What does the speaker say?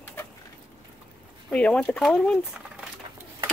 Well, you don't want the colored ones?